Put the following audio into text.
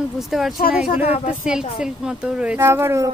বুঝতে পারছি না, এগুলো একটা সিল্ক সিল্ক মতো রয়েছে। আবার।